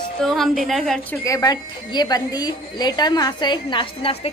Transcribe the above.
तो हम डिनर कर चुके हैं, बट ये बंदी लेटर वहाँ से नाश्ते नाश्ते।